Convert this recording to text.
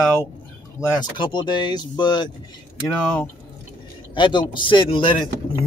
Out last couple of days, but you know, I had to sit and let it